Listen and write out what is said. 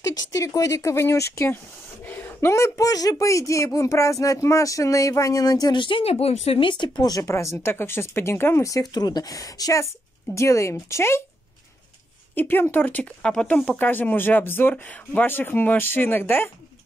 4 годика Ванюшке. Но мы позже, по идее, будем праздновать Машина и Ванина день рождения. Будем все вместе позже праздновать, так как сейчас по деньгам у всех трудно. Сейчас делаем чай и пьем тортик, а потом покажем уже обзор ваших машинок, да?